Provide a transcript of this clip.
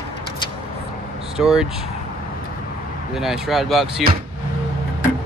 Storage, really nice rod box here.